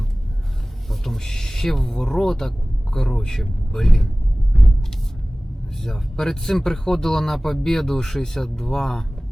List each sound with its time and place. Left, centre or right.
0.9 s a sound: centre
2.0 s speech: centre
5.8 s speech: centre